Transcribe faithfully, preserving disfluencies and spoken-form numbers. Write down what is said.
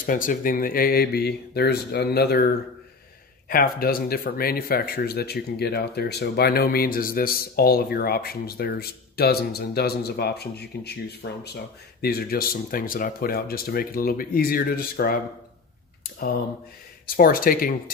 Expensive than the A A B. There's another half dozen different manufacturers that you can get out there. So by no means is this all of your options. There's dozens and dozens of options you can choose from. So these are just some things that I put out just to make it a little bit easier to describe. Um, as far as taking